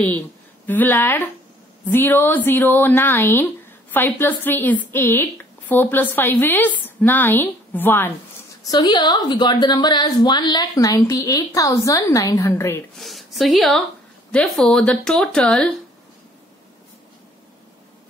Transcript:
We will add 0, 0, 9. 5 plus 3 is 8. 4 plus 5 is 9, 1. So here we got the number as 1,98,900. So here, therefore, the total